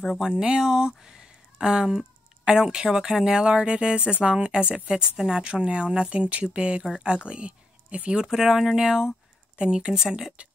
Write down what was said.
One nail. I don't care what kind of nail art it is, as long as it fits the natural nail, nothing too big or ugly. If you would put it on your nail, then you can send it.